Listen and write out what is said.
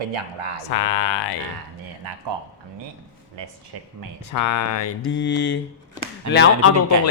เป็นอย่างไร ใช่ นี่หน้ากล่องอันนี้ Let's checkmate ใช่ดี อันนี้ แล้วเอาตรงๆ